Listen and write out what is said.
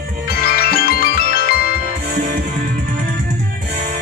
(no speech)